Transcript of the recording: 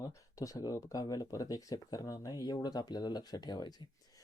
तो सगळं काव्याला परत एक्सेप्ट करणार नाही, एवढंच आपल्याला लक्षात ठेवायचं आहे.